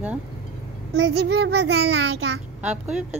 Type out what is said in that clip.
मुझे भी पसंद आएगा। आपको भी।